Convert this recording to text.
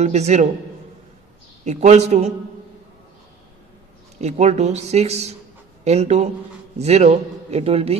Will be 0 equals to equal to 6 into 0, it will be.